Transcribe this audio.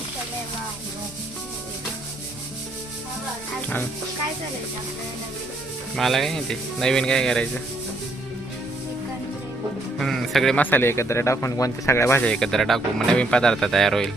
काय करायचं आपल्याला नवीन? मला काय माहिती नवीन काय करायचं. Chicken gravy. सगळे मसाले एकत्र टाकून कोणत्या सगळ्या भाज्या एकत्र टाकू, मग नवीन पदार्थ तयार होईल.